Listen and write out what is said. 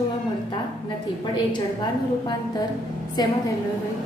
જોવા મળતા નથી, પણ એ જડબાનું રૂપાંતર શેમાં થયેલું હોય?